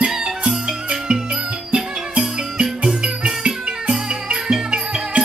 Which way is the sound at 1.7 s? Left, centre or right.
Right.